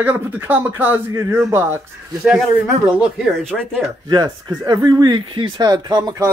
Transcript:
I got to put the Kamikaze in your box. You see, I got to remember to look here. It's right there. Yes, because every week he's had Kamikaze.